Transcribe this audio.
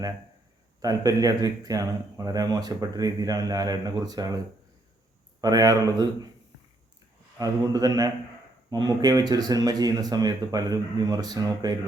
താല്പര്യമില്ലാത്ത വ്യക്തിയാണ്. വളരെ മോശപ്പെട്ട രീതിയിലാണ് ലാലേട്ടനെ കുറിച്ച് ആൾ പറയാറുള്ളത്. അതുകൊണ്ട് തന്നെ മമ്മൂക്കയെ വെച്ചൊരു സിനിമ ചെയ്യുന്ന സമയത്ത് പലരും വിമർശനമൊക്കെ ആയിട്ട്.